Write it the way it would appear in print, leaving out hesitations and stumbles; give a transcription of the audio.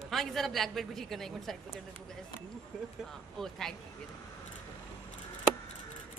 हाँ, ये जरा ब्लैक बेल्ट भी ठीक करना, एक मिनट साइड पे करने दो गाइस। हाँ, ओ thank you.